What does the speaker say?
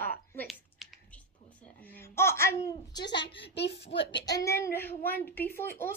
Let's just pause it and then. Oh, I'm just saying before, and then one before.